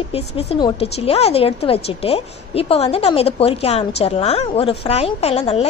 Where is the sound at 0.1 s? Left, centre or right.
Left.